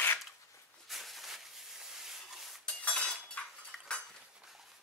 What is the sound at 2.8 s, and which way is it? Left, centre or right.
Clink, centre.